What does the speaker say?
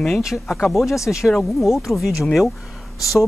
Acabou de assistir algum outro vídeo meu sobre